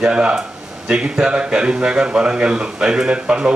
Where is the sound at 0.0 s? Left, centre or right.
Centre.